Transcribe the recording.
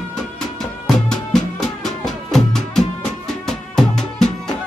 (no speech)